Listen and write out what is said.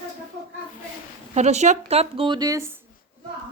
Har du köpt kattgodis?